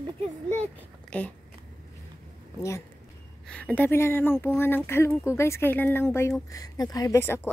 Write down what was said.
Because look. Eh. Yan. Ang dami na namang bunga ng talong ko, guys. Kailan lang ba yung nag-harvest ako?